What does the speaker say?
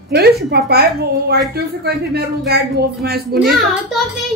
Ixi, papai, o Arthur ficou em primeiro lugar do ovo mais bonito. Não, eu tô vendo.